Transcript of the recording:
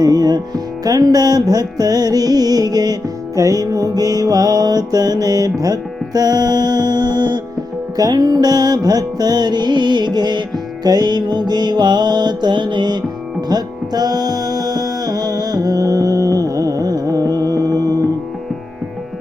ಕಂಡ ಭಕ್ತರಿಗೆ ಕೈ ಮುಗಿವಾತನೆ ಭಕ್ತ, ಕಂಡ ಭಕ್ತರಿಗೆ ಕೈ ಮುಗಿವಾತನೆ ಭಕ್ತ.